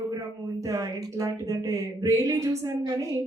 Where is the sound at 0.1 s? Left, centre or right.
Right.